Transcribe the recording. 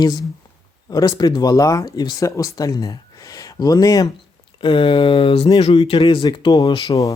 Распредвала і все остальне. Вони знижують ризик того, що